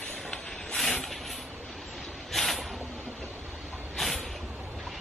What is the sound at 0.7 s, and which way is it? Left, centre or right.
Vehicle, centre.